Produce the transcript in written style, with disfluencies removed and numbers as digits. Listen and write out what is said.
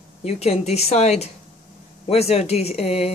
You can decide whether the